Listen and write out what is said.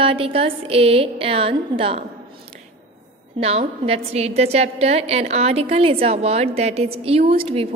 Articles a and the. Now let's read the chapter. An article is a word that is used before.